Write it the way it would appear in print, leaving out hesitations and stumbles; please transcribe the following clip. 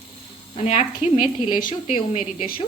અને આખી મેથી લેશું તે ઉમેરી દેશું.